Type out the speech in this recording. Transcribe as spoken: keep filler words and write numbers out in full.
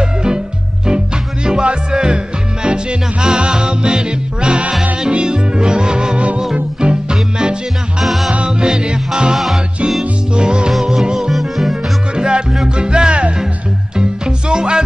Look at you, I say. Imagine how many pride you broke. Imagine how many hearts you've stole. Look at that, look at that. So and